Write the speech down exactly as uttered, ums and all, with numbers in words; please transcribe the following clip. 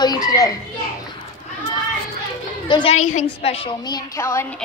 You today. If there's anything special, me and Kellen.